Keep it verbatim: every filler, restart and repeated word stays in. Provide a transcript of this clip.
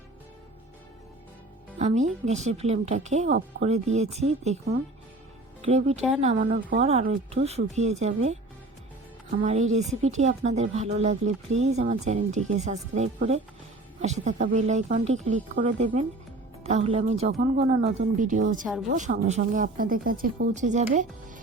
আমি গ্যাসের ফ্লেমটাকে অফ করে দিয়েছি। দেখুন, গ্রেভিটা নামানোর পর আরও একটু শুকিয়ে যাবে। আমার এই রেসিপিটি আপনাদের ভালো লাগলে প্লিজ আমার চ্যানেলটিকে সাবস্ক্রাইব করে পাশে থাকা বেল আইকনটি ক্লিক করে দেবেন। তাহলে আমি যখন কোনো নতুন ভিডিও ছাড়বো, সঙ্গে সঙ্গে আপনাদের কাছে পৌঁছে যাবে।